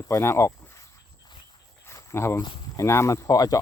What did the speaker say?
ปล่อยน้ำออก นะครับผมให้น้ำมันพอเจาะ